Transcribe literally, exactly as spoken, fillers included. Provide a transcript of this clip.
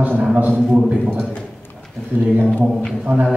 สนามเราสมบูรณ์ผิดปกติก็คือยังคงเข้าหน้า